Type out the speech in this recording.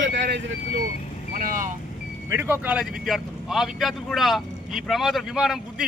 తయారు చేసే వ్యక్తులు మన మెడికో కాలేజీ విద్యార్థులు. ఆ విద్యార్థులు కూడా ఈ ప్రమాద విమానం గుద్ది.